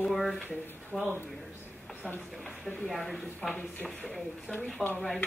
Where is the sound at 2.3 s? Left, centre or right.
Centre.